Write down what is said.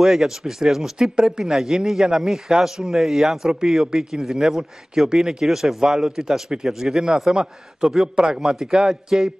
Για τους πλειστηριασμούς. Τι πρέπει να γίνει για να μην χάσουν οι άνθρωποι οι οποίοι κινδυνεύουν και οι οποίοι είναι κυρίως ευάλωτοι τα σπίτια τους; Γιατί είναι ένα θέμα το οποίο πραγματικά καίει.